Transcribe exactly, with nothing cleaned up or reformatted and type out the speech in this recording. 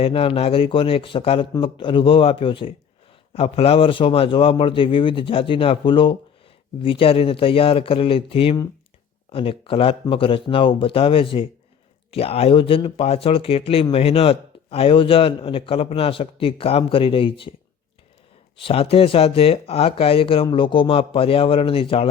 શહેરના નાગરિકોને એક સકારાત્મક અનુભવ આપ્યો છે. આ ફ્લાવર શોમાં જોવા મળતી વિવિધ જાતિના ફૂલો, વિચારીને તૈયાર કરેલી થીમ અને કલાત્મક રચનાઓ બતાવે છે કે આયોજન પાછળ કેટલી મહેનત, આયોજન અને કલ્પના શક્તિ કામ કરી રહી છે. સાથે સાથે આ કાર્યક્રમ લોકોમાં પર્યાવરણની જાળવણી.